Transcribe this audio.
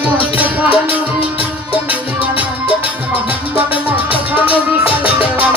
মুস্তাফা নবী সাল্লাল্লাহু, মুহাম্মদ মুস্তাফা নবী।